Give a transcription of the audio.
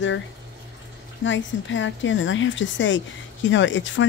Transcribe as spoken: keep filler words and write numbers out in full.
They're nice and packed in, and I have to say, you know, it's funny.